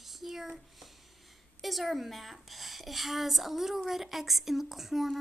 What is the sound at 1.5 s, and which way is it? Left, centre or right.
A woman's voice, centre.